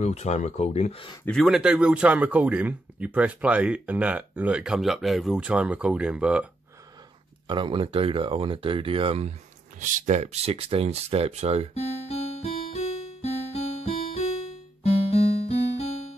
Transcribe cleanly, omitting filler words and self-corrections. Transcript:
Real-time recording. If you want to do real-time recording, you press play and that, look, it comes up there, real-time recording, but I don't want to do that. I want to do the steps, 16 steps, so.